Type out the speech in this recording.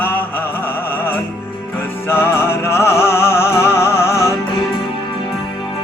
Kesaran.